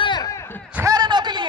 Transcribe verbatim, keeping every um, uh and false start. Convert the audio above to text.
छह रनों के लिए।